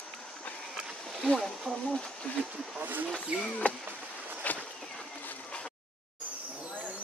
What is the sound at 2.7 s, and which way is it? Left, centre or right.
Speech, right.